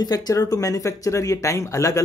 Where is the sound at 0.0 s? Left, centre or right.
Left.